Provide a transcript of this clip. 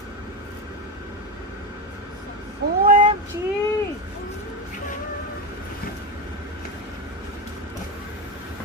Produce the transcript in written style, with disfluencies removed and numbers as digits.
OMG!